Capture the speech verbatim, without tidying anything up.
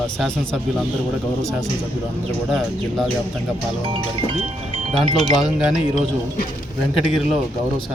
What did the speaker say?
శాసనసభ్యులందరూ కూడా, గౌరవ శాసనసభ్యులు అందరూ కూడా జిల్లా వ్యాప్తంగా పాల్గొనడం జరిగింది. దాంట్లో భాగంగానే ఈరోజు వెంకటగిరిలో గౌరవ.